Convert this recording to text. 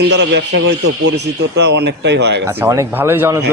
তারা ব্যবসা করি তো পরিচিতটা অনেকটাই হয়ে গেছে। আচ্ছা, অনেক ভালোই জনপ্রিয়।